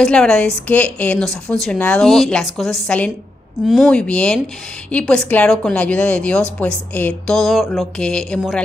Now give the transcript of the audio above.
Pues la verdad es que nos ha funcionado y las cosas salen muy bien y pues claro, con la ayuda de Dios, pues todo lo que hemos